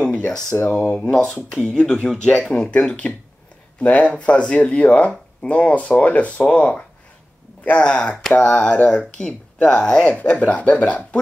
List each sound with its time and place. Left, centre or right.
0.7 s speech: centre